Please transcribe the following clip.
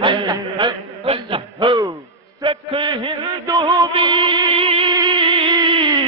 سکھ ہندو وی۔